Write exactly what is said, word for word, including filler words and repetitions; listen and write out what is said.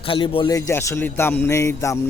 খালি বলে যে আসলে দাম নেই, দাম।